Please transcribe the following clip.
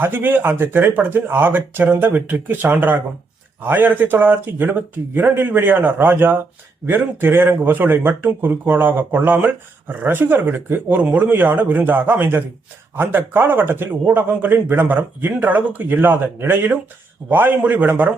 அதுவே அந்த திரைப்படத்தின் ஆகச்சிறந்த வெற்றிக்கு சான்றாகும். 1972இல் வெளியான ராஜா வெறும் திரையரங்கு வசூலை மட்டும் குறிக்கோளாக கொள்ளாமல் ரசிகர்களுக்கு ஒரு முழுமையான விருந்தாக அமைந்தது. அந்த காலகட்டத்தில் ஊடகங்களின் விளம்பரம் இன்றளவுக்கு இல்லாத நிலையிலும் வாய்மொழி விளம்பரம்.